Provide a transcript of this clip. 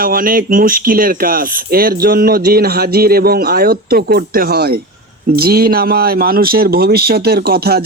অনেক মুশকিলের কাজ। এর জন্য জিন হাজির এবং আয়ত্ত করতে হয়। জিন আমায় মানুষের ভবিষ্যতের কথা।